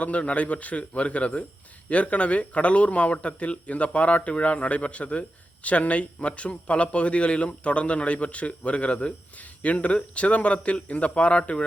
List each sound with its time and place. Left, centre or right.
0.0 s a man's voice: left